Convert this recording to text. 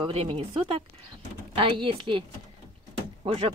Времени суток. А если уже